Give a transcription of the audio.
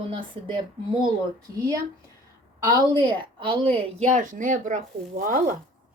У нас іде молокія, але я ж не врахувала.